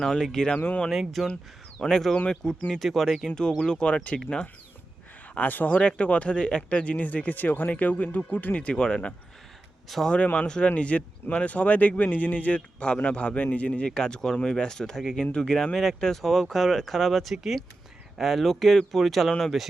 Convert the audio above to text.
নাহলে গ্রামেও অনেকজন অনেক রকমের কূটনীতি করে, কিন্তু ওগুলো করা ঠিক না। আর শহরে একটা কথা, একটা জিনিস দেখেছি, ওখানে কেউ কিন্তু কূটনীতি করে না। শহরে মানুষরা নিজের, মানে সবাই দেখবে নিজে নিজের ভাবনা ভাবে, নিজে নিজের কাজকর্মে ব্যস্ত থাকে। কিন্তু গ্রামের একটা স্বভাব খারাপ আছে কি, লোকের পরিচালনা বেশি।